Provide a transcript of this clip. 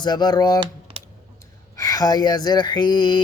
জবর র, হা ইয়া জের হি।